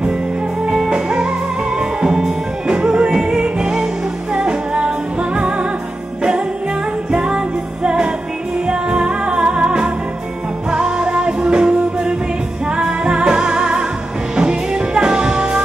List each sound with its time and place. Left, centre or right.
0.7 s music: centre
7.1 s music: centre